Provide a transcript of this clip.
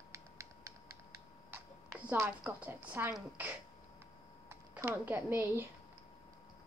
Because I've got a tank. Can't get me.